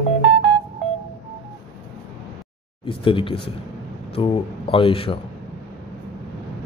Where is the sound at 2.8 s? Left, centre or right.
Left.